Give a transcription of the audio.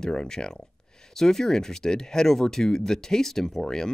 Their own channel. So if you're interested, head over to The Taste Emporium.